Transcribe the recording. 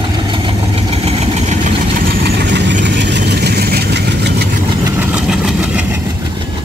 (no speech)